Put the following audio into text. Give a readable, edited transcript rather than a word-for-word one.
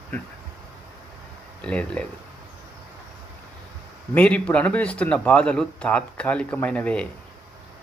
లేదు లేదు. మీరు ఇప్పుడు అనుభవిస్తున్న బాధలు తాత్కాలికమైనవే.